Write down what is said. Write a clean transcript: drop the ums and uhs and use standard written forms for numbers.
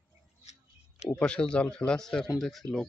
ওপাশেও জাল ফেলা আছে, এখন দেখছি লোক।